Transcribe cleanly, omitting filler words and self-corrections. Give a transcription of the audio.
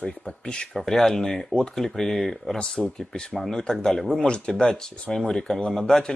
Своих подписчиков, реальный отклик при рассылке письма, ну и так далее. Вы можете дать своему рекламодателю.